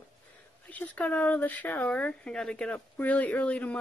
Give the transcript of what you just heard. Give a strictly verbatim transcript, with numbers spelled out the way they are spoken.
I just got out of the shower. I gotta get up really early tomorrow.